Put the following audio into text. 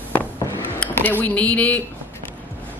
That we needed.